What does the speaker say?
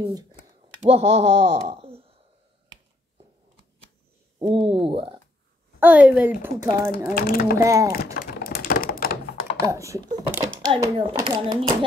Wahaha. Ooh. I will put on a new hat. Oh shit. I will now put on a new hat.